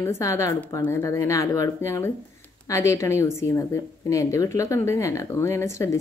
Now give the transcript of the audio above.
സാധാ അടുപ്പാണ്, അല്ലാതെ ഇങ്ങനെ ആലുവ അടുപ്പ് ഞങ്ങൾ ആദ്യമായിട്ടാണ് യൂസ് ചെയ്യുന്നത്. പിന്നെ എന്റെ വീട്ടിലൊക്കെ ഉണ്ട്, ഞാനതൊന്നും ഇങ്ങനെ ശ്രദ്ധിച്ചില്ല.